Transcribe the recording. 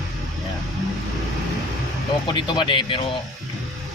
Yan. Tukod ito ba de, pero.